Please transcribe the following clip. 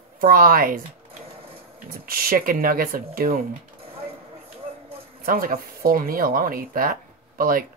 Fries. And some chicken nuggets of doom. Sounds like a full meal. I want to eat that. But, like,